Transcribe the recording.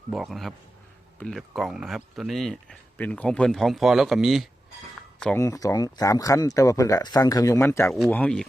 บอกนะครับ เป็นเหล็กกล่องนะครับ ตัวนี้เป็นของเพิ่นของพอแล้วก็มี สองสองสามคันแต่ว่าเพิ่นก็สั่งเครื่องยกมันจากอูเฮาอีก